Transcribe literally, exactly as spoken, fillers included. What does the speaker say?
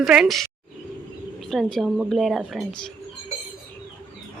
Friends. Friends, ముగ్గులేరా friends.